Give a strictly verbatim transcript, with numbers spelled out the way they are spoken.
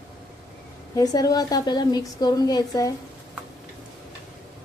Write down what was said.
हे सर्व आता आपल्याला मिक्स करून घ्यायचं आहे.